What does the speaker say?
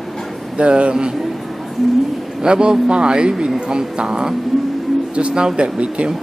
The level 5 in Komtar, just now that we came